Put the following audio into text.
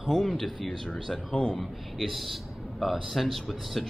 Home diffusers at home is scents with citrus.